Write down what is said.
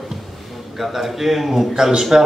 Καταρχήν, καλησπέρα.